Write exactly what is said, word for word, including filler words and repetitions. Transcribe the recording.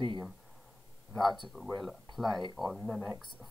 Steam that will play on Linux.